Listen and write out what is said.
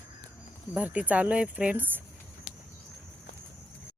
भरती चालू आहे फ्रेंड्स.